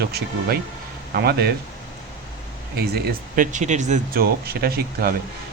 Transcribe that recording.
যোগ শিখবো ভাই? আমাদের এই যে স্প্রেডশিটের যে যোগ সেটা শিখতে হবে।